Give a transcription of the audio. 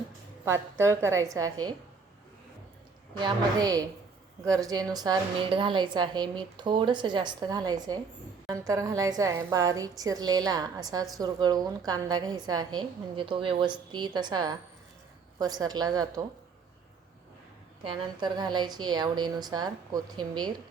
पातळ करायचं आहे. यामध्ये गरजेनुसार मीठ घालायचं आहे. मीठ थोडंसं जास्त घालायचं आहे. नंतर घालायचा आहे बारीक चिरलेला असा चुरगळून कांदा घ्यायचा आहे, म्हणजे तो व्यवस्थित असा पसरला जातो. त्यानंतर घालायची आहे आवडीनुसार कोथिंबीर.